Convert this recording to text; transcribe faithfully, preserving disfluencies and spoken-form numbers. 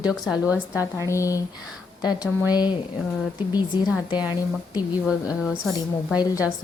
उद्योग चालू असतात आणि त्याच्यामुळे ती बिझी राहते आणि मग टी व्ही व सॉरी मोबाईल जास्त.